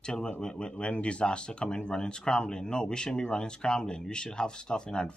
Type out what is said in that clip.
Till when disaster come in, running, scrambling. No, we shouldn't be running, scrambling. We should have stuff in advance.